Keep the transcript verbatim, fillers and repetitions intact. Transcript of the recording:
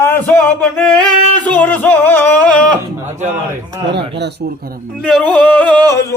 સો બને સોળસો. ખરા ખરા, સોર ખરા. દેરો.